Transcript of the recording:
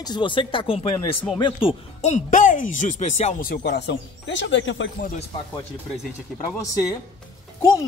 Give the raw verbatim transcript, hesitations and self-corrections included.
Você que está acompanhando nesse momento, um beijo especial no seu coração. Deixa eu ver quem foi que mandou esse pacote de presente aqui pra você. Como